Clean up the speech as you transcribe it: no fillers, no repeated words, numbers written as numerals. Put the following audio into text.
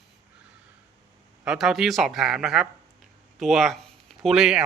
แล้วเท่าที่สอบถามนะครับ ตัวผู้เล่